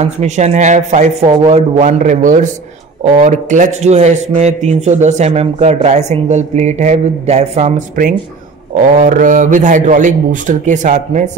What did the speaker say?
Transmission है 5 forward 1 reverse और clutch जो है इसमें 310 mm का dry single plate है with diaphragm spring और with hydraulic booster के साथ में।